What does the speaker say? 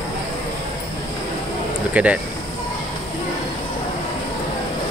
Look at that.